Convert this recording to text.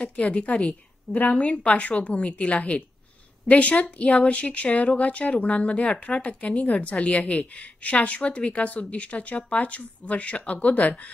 अधिकारी ग्रामीण पार्श्वभूमीतील आहेत. देशात यावर्षी क्षयरोगाच्या रुग्णांमध्ये 18 टक्क्यांनी घट झाली आहे. शाश्वत विकास उद्दिष्टाच्या 5 वर्ष अगोदर.